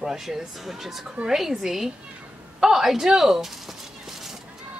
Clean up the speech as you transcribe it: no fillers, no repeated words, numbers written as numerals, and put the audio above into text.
Brushes, which is crazy. Oh, I do.